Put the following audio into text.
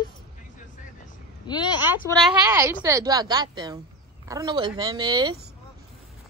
You didn't ask what I had. You just said, do I got them? I don't know what them is.